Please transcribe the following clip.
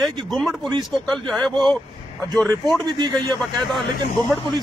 है कि गुम्मट पुलिस को कल जो है वो जो रिपोर्ट भी दी गई है बाकायदा, लेकिन गुम्मट पुलिस।